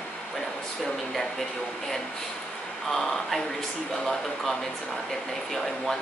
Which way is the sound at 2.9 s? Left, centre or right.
Centre.